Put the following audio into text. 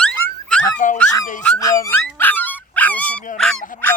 가까우신 데 있으면 오시면은 한.